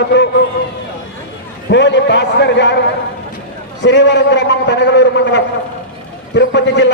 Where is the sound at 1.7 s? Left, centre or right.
Left.